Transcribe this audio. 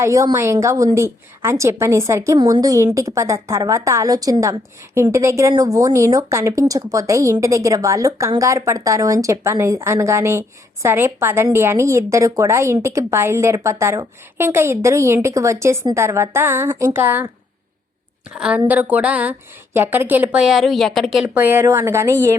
అయోమయంగా ఉంది అని చెప్పనేసరికి ముందు ఇంటికి పద, తర్వాత ఆలోచిందాం. ఇంటి దగ్గర నువ్వు నేను కనిపించకపోతే ఇంటి దగ్గర వాళ్ళు కంగారు పడతారు అని చెప్పని అనగానే సరే పదండి అని ఇద్దరు కూడా ఇంటికి బయలుదేరిపోతారు. ఇంకా ఇద్దరు ఇంటికి వచ్చేసిన తర్వాత ఇంకా అందరూ కూడా ఎక్కడికి వెళ్ళిపోయారు ఎక్కడికి వెళ్ళిపోయారు అనగానే.